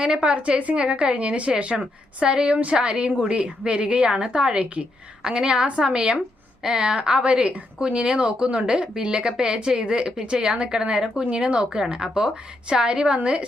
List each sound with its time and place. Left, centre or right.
0.0 s a woman's voice: right
2.2 s speech: right
4.1 s a woman's voice: centre
4.5 s speech: right